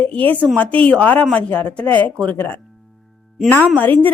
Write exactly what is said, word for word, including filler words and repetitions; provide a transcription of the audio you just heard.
இயேசு மத்தேயு ஆறாம் அதிகாரத்துல கூறுகிறார். நாம் அறிந்து.